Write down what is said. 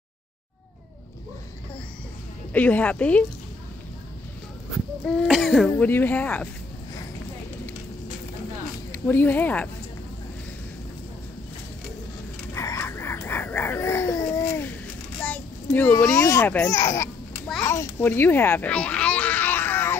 Are you happy? What do you have? What do you have? Eula, what are you having? What? What are you having?